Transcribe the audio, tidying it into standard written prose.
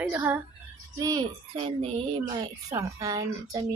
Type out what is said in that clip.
นะคะ นี่เส้นนี้มาอีกสองอันจะมี